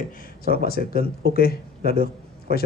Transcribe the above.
Sau đó các bạn sẽ cần OK là được. Quay trở.